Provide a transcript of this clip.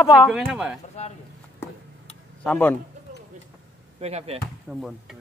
Apa? Sing sapa? Sampun. Wis kabeh. Sampun.